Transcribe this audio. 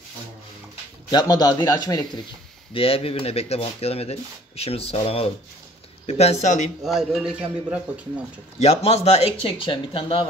Yapma daha değil, açma elektrik. Diğer birbirine bekle, bantlayalım edelim. İşimizi sağlam alalım. Bir pense alayım. Hayır, öyleyken bir bırak bakayım ne yapacak. Yapmaz, daha ek çekeceğim. Bir tane daha var.